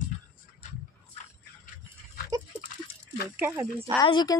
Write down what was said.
As you can.